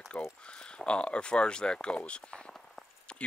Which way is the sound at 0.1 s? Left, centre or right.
Left.